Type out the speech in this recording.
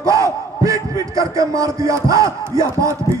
को पीट पीट करके मार दिया था। यह बात भी।